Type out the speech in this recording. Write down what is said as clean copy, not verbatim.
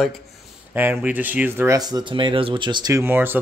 And we just used the rest of the tomatoes, which is 2 more. So.